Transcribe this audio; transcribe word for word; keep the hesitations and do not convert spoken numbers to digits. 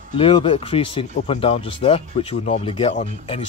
A little bit of creasing up and down just there, which you would normally get on any